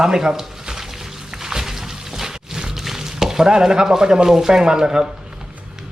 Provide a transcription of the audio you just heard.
เลยครับ พอได้แล้วนะครับ เราก็จะมาลงแป้งมันนะครับ